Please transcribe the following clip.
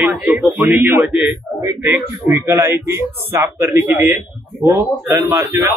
Choke up होने की वजह एक व्हीकल आई थी साफ करने के लिए, वो टर्न मारते हुए।